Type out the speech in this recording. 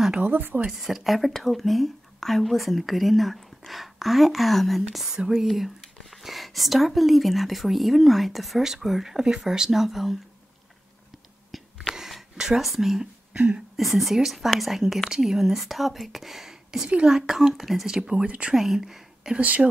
Not all the voices that ever told me I wasn't good enough. I am, and so are you. Start believing that before you even write the first word of your first novel. Trust me, the sincerest advice I can give to you on this topic is if you lack confidence as you board the train, it will show.